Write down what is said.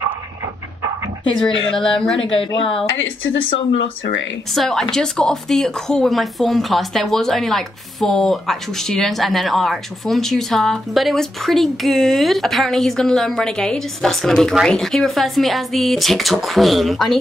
He's really gonna learn Renegade, wow. And it's to the song Lottery. So I just got off the call with my form class. There was only like 4 actual students and then our actual form tutor, but it was pretty good. Apparently he's gonna learn Renegade, so that's gonna be great. He refers to me as the TikTok queen. I need